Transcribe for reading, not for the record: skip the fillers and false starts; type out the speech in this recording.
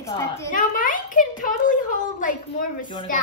Now mine can totally hold like more of a stack.